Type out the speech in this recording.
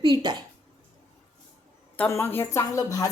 पीठ आहे. तर मग हे चांगलं.